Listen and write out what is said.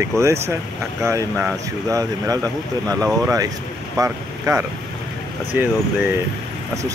Codesa, acá en la ciudad de Esmeralda, justo en la lavadora Spark Car. Así es donde ha sucedido.